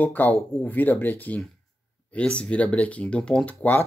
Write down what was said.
Colocar o virabrequim, esse virabrequim do 1.4.